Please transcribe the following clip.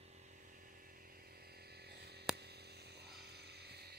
(no speech)